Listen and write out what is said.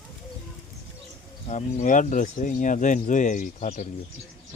આમનું એડ્રેસ છે, અહીંયા જઈને જોઈ આવી ખાટલીઓ.